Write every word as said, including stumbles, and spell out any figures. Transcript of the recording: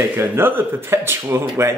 Take another perpetual wedge.